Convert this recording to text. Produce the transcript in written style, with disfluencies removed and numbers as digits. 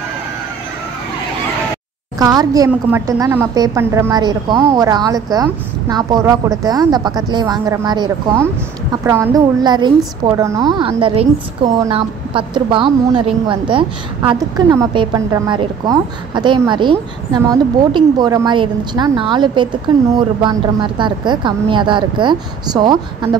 Car கேமுக்கு மட்டும்தான் நம்ம பே பண்ணுற மாதிரி இருக்கும். ஒரு ஆளுக்கு 40 ரூபா கொடுத்து அந்த பக்கத்துலேயே வாங்குற மாதிரி இருக்கும். அப்புறம் வந்து உள்ள ரிங்ஸ் போடணும். அந்த ரிங்ஸ்க்கு நான் 10 ரூபா 3 ரிங் வந்து அதுக்கு நம்ம பே பண்ணுற மாதிரி இருக்கும். அதே மாதிரி நம்ம வந்து போட்டிங் போகிற மாதிரி இருந்துச்சுன்னா 4 பேர்த்துக்கு 100 ரூபான்ற மாதிரி தான் இருக்குது, கம்மியாக தான் இருக்குது. ஸோ அந்த